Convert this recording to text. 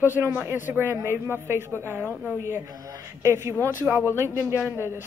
Post it on my Instagram, maybe my Facebook, I don't know yet. If you want to, I will link them down in the